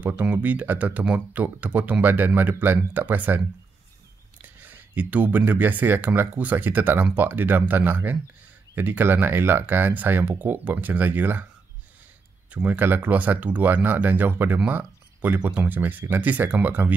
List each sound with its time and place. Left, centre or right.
0.0 s speech: right
12.4 s speech: right